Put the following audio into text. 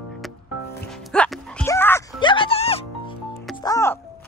うわ、やめて。 Stop.